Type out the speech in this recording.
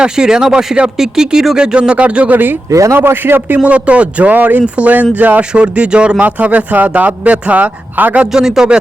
আসি রেনোভা সিরাপটি কি কি রোগের জন্য কার্যকরী। রেনোভা সিরাপটি মূলত জ্বর, ইনফ্লুয়েঞ্জা, সর্দি জ্বর, মাথা ব্যথা, দাঁত ব্যথা, আঘাতজনিত ব্যথা।